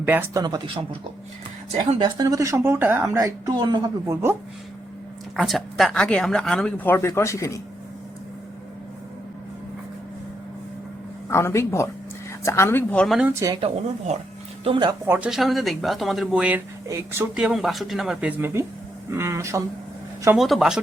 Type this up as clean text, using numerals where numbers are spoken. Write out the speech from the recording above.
ব্যস্তানুপাতিক সম্পর্ক। আচ্ছা, এখন ব্যস্তানুপাতিক সম্পর্কটা আমরা একটু অন্যভাবে বলবো। আচ্ছা, তার আগে আমরা আণবিক ভর বের করা শিখে নিই। আণবিক ভর। আচ্ছা, আণবিক ভর মানে হচ্ছে একটা অণুর ভর। তোমরা পর্যায় সারণীতে দেখবা তোমাদের বইয়ের 61 এবং 62 number page maybe, সম্ভবত 62।